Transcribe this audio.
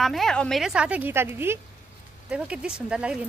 नाम है और मेरे साथ है गीता दीदी। देखो कितनी सुंदर लग रही है।